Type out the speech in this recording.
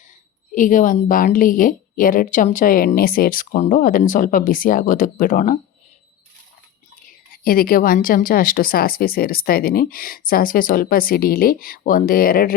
ಈಗ ಒಂದು ಬಾಣಲಿಗೆ 2 ಚಮಚ ಎಣ್ಣೆ ಸೇರಿಸ್ಕೊಂಡು ಅದನ್ನು ಸ್ವಲ್ಪ ಬಿಸಿ ಆಗೋದಕ್ಕೆ ಬಿಡೋಣ. ಇದಕ್ಕೆ 1 ಚಮಚ ಅಷ್ಟು ಸಾಸಿವೆ ಸೇರಿಸ್ತಾ ಇದ್ದೀನಿ. ಸಾಸಿವೆ ಸ್ವಲ್ಪ ಸಿಡೀಲಿ. ಒಂದು 2.